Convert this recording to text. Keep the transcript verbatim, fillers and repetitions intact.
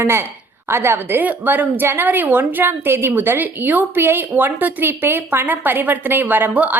அதாவது வரும் ஜனவரி ஒன்றாம் தேதி முதல் U P I one two three pay பண பரிவர்த்தனை வரம்பு.